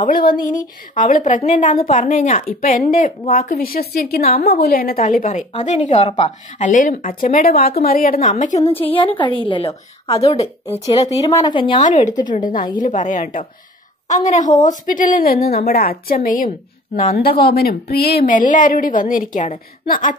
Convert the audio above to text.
അവള് വന്ന് ഇനി അവള് പ്രഗ്നന്റ് ആന്ന് പറഞ്ഞു കഴിഞ്ഞാൽ ഇപ്പൊ എന്റെ വാക്ക് വിശ്വസിച്ചിരിക്കുന്ന അമ്മ പോലും എന്നെ തള്ളി പറയും, അതെനിക്ക് ഉറപ്പാ. അല്ലേലും അച്ഛമ്മയുടെ വാക്ക് മറികടന്ന് അമ്മയ്ക്കൊന്നും ചെയ്യാനും കഴിയില്ലല്ലോ. അതുകൊണ്ട് ചില തീരുമാനമൊക്കെ ഞാനും എടുത്തിട്ടുണ്ടെന്ന് അഖില് പറയാം കേട്ടോ. അങ്ങനെ ഹോസ്പിറ്റലിൽ നിന്ന് നമ്മുടെ അച്ഛമ്മയും നന്ദഗോപനും പ്രിയയും എല്ലാവരും കൂടി വന്നിരിക്കുകയാണ്.